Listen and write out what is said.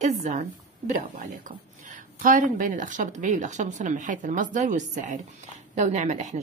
الزان. برافو عليكم. قارن بين الأخشاب الطبيعية والأخشاب المصنعة من حيث المصدر والسعر. لو نعمل إحنا.